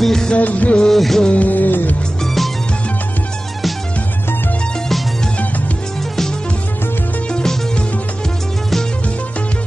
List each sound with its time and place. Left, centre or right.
0.0 s music of bollywood: centre
0.4 s music of bollywood: left
0.7 s music: centre
1.3 s music: left
7.3 s music: left